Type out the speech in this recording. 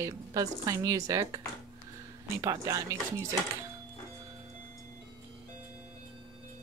Buzz play music. Honey pot down, it makes music.